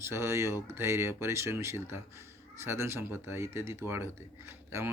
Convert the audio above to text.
सहयोग, धैर्य, परिश्रमशीलता, साधनसंपत्ता इत्यादीत वाढ होते. त्यामुळे.